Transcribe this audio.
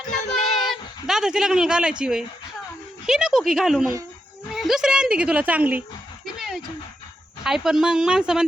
दादाच्या लग्नाला घालायची वय. ही नको की घालू मग, दुसरी आणते की तुला चांगली. हाय, पण मग माणसं.